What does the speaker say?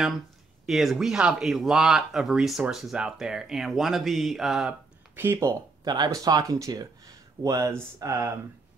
Is we have a lot of resources out there. And one of the people that I was talking to was